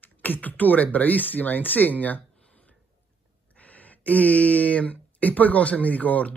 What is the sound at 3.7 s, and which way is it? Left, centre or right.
Speech, left.